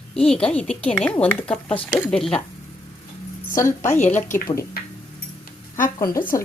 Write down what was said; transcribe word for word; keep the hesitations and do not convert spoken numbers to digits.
ಈಗ ಇದಕ್ಕೇನೆ ಒಂದು ಕಪ್ಪಷ್ಟು ಬೆಲ್ಲ, ಸ್ವಲ್ಪ ಏಲಕ್ಕಿ ಪುಡಿ ಹಾಕ್ಕೊಂಡು ಸ್ವಲ್ಪ.